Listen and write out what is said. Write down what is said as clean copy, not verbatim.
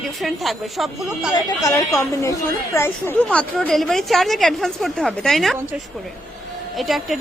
Different থাকবে সবগুলো colour, colour combination. প্রায় শুধুমাত্র delivery charge advance করতে হবে, তাই না? 50 করে। এটা একটা।